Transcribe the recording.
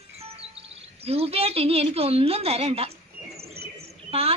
രൂപയായിട്ട് ഇനി എനിക്കൊന്നും തരണ്ട.